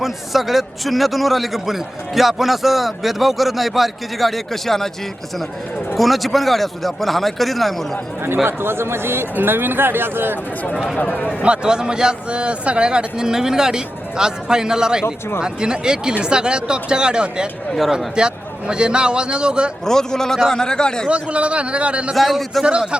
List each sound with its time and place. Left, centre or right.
0.0 s a man's voice: centre
6.0 s a man's voice: centre
8.4 s speech: right
11.2 s a man's voice: left
11.4 s a man's voice: centre
19.8 s speech: centre
21.1 s a man's voice: right
22.1 s a man's voice: centre